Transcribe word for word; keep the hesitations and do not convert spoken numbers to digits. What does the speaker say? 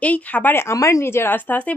এই খাবারে আমার নিজের আস্থা আছে।